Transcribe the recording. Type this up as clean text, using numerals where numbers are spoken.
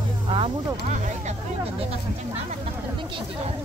아무도. 아니다. 그러니까 내가 선생님 남았다. 그런 게 이제.